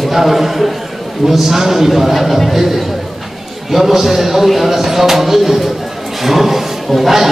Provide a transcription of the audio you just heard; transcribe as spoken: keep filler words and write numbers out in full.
Un sándwich para darle a ustedes. Yo no sé de dónde habrá sacado gallina, ¿no? O gallo.